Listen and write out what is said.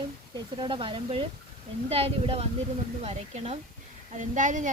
ചേച്ചിയുടെ കൂടെ വരുമ്പോൾ എന്തായാലും ഇവിടെ വന്നിരുന്നൊന്ന് വരയ്ക്കണം. അതെന്തായാലും ഞാൻ.